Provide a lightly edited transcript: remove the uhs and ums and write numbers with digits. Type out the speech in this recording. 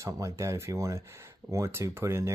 Something like that if you want to put in there.